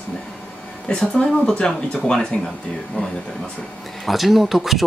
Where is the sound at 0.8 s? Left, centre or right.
Centre.